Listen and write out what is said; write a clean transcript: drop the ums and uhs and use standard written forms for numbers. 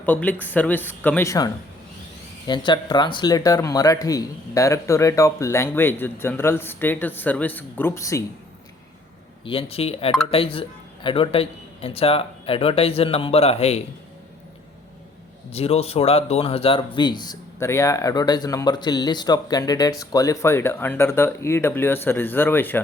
Public service commission यांच्या Translator Marathi, Directorate of Language, General State Service Group C यांची यांचा advertise number आहे 016/2020. तर या ॲडव्हर्टाईज नंबरची list of candidates qualified under the EWS reservation.